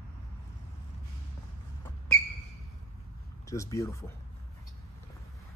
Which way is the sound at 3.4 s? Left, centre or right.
Centre.